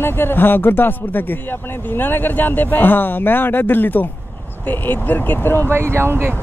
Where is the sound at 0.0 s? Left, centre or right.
Left.